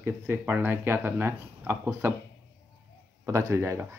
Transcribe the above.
किससे पढ़ना है, क्या करना है, आपको सब पता चल जाएगा।